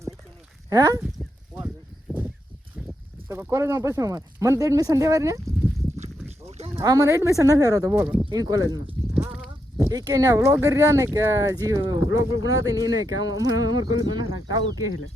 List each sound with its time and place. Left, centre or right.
0.7 s speech: centre
1.2 s a sound: centre
2.7 s speech: centre